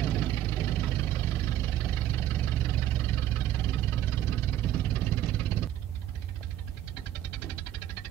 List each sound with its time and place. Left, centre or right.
0.0 s vehicle: left
3.3 s engine: left